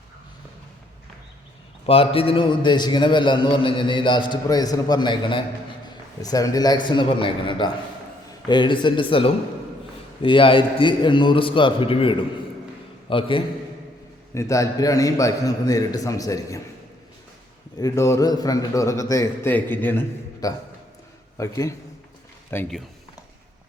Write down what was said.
Party ഇതിന് ഉദ്ദേശിക്കുന്ന വില എന്ന് പറഞ്ഞു കഴിഞ്ഞാൽ ലാസ്റ്റ് പ്രൈസിന് പറഞ്ഞേക്കണേ 70 ലാക്സിന് പറഞ്ഞേക്കണേ കേട്ടോ. 7 സെൻറ്റ് സ്ഥലവും ഈ 1800 സ്ക്വയർ ഫീറ്റ് വീടും. ഓക്കെ, ഇനി താല്പര്യമാണെങ്കിൽ ബാക്കി നമുക്ക് നേരിട്ട് സംസാരിക്കാം. ഈ ഡോറ്, ഫ്രണ്ട് ഡോറൊക്കെ തേക്കിന്റെയാണ് കേട്ടോ. Okay, thank you.